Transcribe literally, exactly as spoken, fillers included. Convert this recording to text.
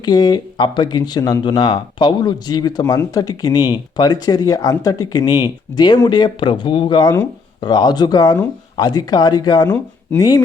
అప్పగించినందున పౌలు జీవితం అంతటికిని, పరిచర్య అంతటికిని దేవుడే ప్రభువుగాను, రాజుగాను, అధికారిగాను నియమి.